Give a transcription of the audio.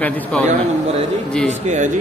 35 power में number है जी। जी। इसके है जी।